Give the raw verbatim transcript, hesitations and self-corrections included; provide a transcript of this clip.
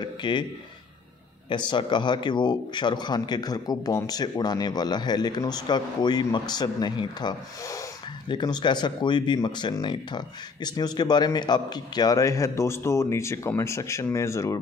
के ऐसा कहा कि वो शाहरुख खान के घर को बॉम्ब से उड़ाने वाला है, लेकिन उसका कोई मकसद नहीं था, लेकिन उसका ऐसा कोई भी मकसद नहीं था। इस न्यूज़ के बारे में आपकी क्या राय है दोस्तों, नीचे कमेंट सेक्शन में ज़रूर।